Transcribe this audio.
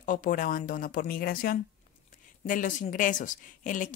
O por abandono por migración. De los ingresos, el